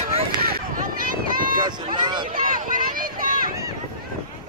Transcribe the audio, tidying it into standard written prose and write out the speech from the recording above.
Cásela.